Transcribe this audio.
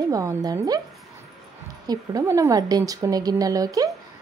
బాగుందండి. ఇప్పుడు మనం వడ్డించుకునే గిన్నెలోకి.